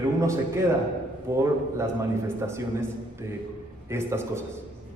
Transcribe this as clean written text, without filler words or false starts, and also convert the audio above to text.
Uno se queda por las manifestaciones de estas cosas.